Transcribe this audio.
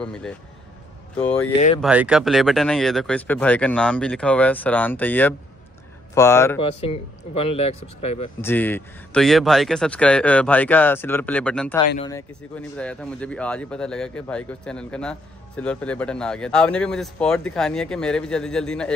को मिले। तो ये भाई का प्ले बटन है, ये देखो इस पे भाई का नाम भी लिखा हुआ है, सरान Tayyab for passing 1 lakh subscriber. जी, तो ये भाई का भाई का silver play button था, इन्होंने किसी को नहीं बताया था, मुझे भी आज ही पता लगा कि भाई के उस चैनल का ना silver play button आ गया। आपने भी मुझे सपोर्ट दिखानी है कि मेरे भी जल्दी जल्दी ना।